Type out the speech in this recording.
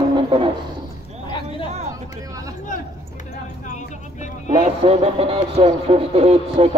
Montanes. Last 7 minutes and 58 seconds.